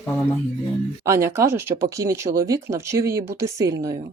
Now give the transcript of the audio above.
Могиле. Аня каже, що покійний чоловік навчив її бути сильною.